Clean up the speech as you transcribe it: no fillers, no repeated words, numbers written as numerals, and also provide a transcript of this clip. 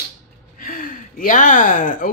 Yeah.